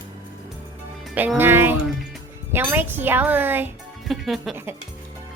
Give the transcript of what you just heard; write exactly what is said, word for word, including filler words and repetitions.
เป็นไง ยังไม่เคี้ยวเลย